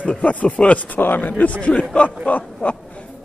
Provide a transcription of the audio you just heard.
That's the first time in history.